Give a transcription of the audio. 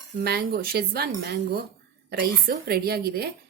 Mango Schezwan mango rice ರೆಡಿಯಾಗಿದೆ.